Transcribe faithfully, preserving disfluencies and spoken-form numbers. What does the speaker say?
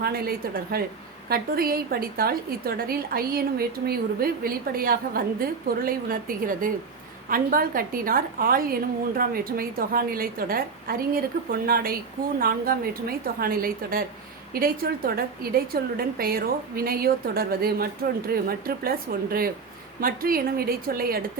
தொகாநிலைத் தொடர்கள். கட்டுரையை படித்தால் இத்தொடரில் ஐ எனும் வேற்றுமை உருபு வெளிப்படையாக வந்து பொருளை உணர்த்துகிறது. அன்பால் கட்டினார் ஆள் எனும் மூன்றாம் வேற்றுமை தொகாநிலைத் தொடர். அறிஞருக்கு பொன்னாடை கு நான்காம் வேற்றுமை தொகாநிலைத் தொடர். இடைச்சொல் தொடர் இடைச்சொல்லுடன் பெயரோ வினையோ தொடர்வது. மற்றொன்று மற்று பிளஸ் ஒன்று. மற்று எனும் இடைச்சொல்லை அடுத்து.